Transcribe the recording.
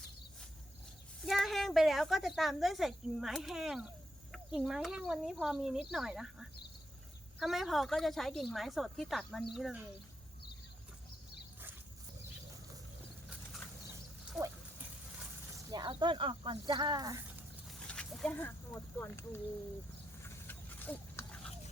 หญ้าแห้งไปแล้วก็จะตามด้วยใส่กิ่งไม้แห้ง กิ่งไม้แห้งวันนี้พอมีนิดหน่อยนะคะ ถ้าไม่พอก็จะใช้กิ่งไม้สดที่ตัดวันนี้เลย โอ้ย เดี๋ยวเอาต้นออกก่อนจ้า เดี๋ยวจะหักหมดก่อนปลูก